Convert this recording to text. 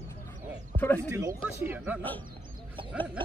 取らせておかしいやん。な。